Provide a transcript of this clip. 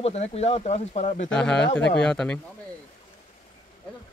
Tener cuidado, te vas a disparar. Ajá, tener cuidado también.